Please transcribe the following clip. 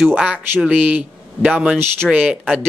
To actually demonstrate a